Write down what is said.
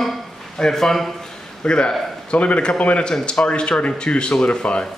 I had fun. Look at that. It's only been a couple minutes and it's already starting to solidify.